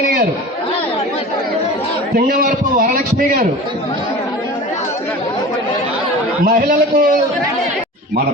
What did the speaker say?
గారు, సింగవరపు వరలక్ష్మి గారు. మహిళలకు మన.